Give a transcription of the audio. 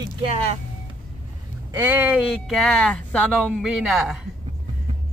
Eikä. Eikä, sanon minä.